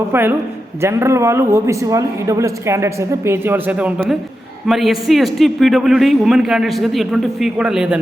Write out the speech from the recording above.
రూపాయలు జనరల్ వాళ్ళు, ఓబీసీ వాళ్ళు, ఈడబ్ల్యూఎస్ క్యాండిడేట్స్ అయితే పే చేయవలసి అయితే ఉంటుంది. మరి SC, ST, PWD, women candidates అయితే ఎటువంటి ఫీ కూడా లేదండి.